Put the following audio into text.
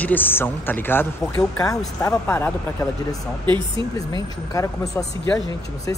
Direção, tá ligado? Porque o carro estava parado pra aquela direção. E aí simplesmente um cara começou a seguir a gente. Não sei.